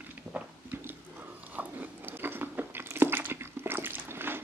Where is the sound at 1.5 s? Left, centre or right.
Right.